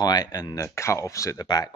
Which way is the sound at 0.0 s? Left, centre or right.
Left.